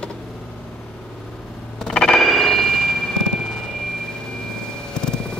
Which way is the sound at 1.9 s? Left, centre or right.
Centre.